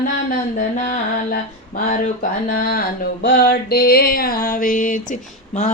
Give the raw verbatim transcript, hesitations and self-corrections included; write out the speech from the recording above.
નંદનાલા, મારો કાનાનો બર્થડે આવે છે.